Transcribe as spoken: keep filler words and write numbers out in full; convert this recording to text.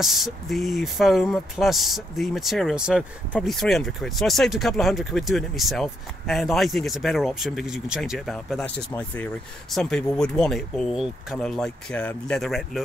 The foam plus the material, so probably three hundred quid. So I saved a couple of hundred quid doing it myself, and I think it's a better option because you can change it about, but that's just my theory. Some people would want it all kind of like um, leatherette look.